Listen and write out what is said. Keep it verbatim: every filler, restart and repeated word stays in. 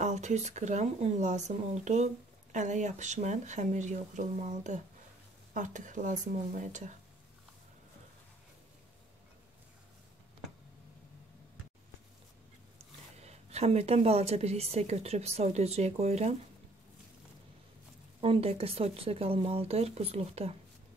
altı yüz qram un lazım oldu. Ələ yapışmayan xəmir yoğrulmalıdır. Artıq lazım olmayacaq. Xəmirdən balaca bir hissə götürüb soyuducuya qoyuram. on dəqiqə soyuducuda qalmalıdır buzluqda.